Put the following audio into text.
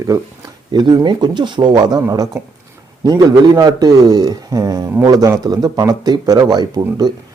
எதுவுமே கொஞ்சம் ஸ்லோவாக தான் நடக்கும். நீங்கள் வெளிநாட்டு மூலதனத்திலிருந்து பணத்தை பெற வாய்ப்பு உண்டு.